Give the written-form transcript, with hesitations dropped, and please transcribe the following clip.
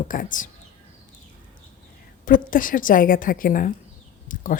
কাজ। প্রত্যাশার জায়গা থাকে না।